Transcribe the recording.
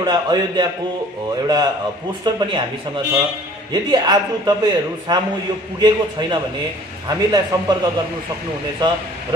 एउटा अयोध्याको एउटा पोस्टर पनि हामीसँग छ। यदि आज तपाईहरू सामु यो पुगेको छैन भने हामीलाई सम्पर्क गर्नु सक्नुहुनेछ।